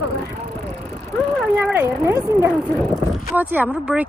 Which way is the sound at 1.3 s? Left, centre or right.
Centre.